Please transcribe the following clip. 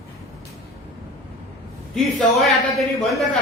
ती सवय आता त्यांनी बंद.